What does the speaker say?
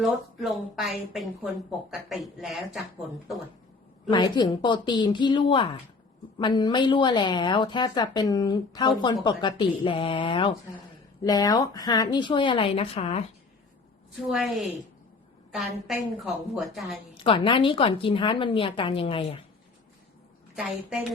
ลดลงไปเป็นคนปกติแล้วจากผลตรวจ หมายถึงโปรตีนที่รั่ว มันไม่รั่วแล้ว แทบจะเป็นเท่าคนปกติแล้ว ใช่ แล้ว Heart นี่ช่วยอะไรนะคะ ช่วยการเต้นของหัวใจ ก่อนหน้านี้ก่อนกิน Heart มันมีอาการยังไงอะ ใจเต้น